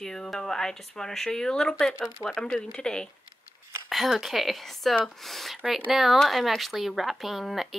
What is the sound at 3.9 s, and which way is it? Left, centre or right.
Speech, centre.